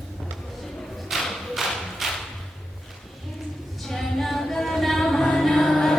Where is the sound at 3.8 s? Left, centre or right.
Centre.